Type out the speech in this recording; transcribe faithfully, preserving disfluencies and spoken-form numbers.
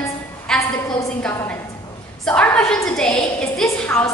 As the closing government. So our motion today is this House.